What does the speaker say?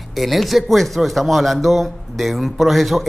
En el secuestro estamos hablando de un proceso.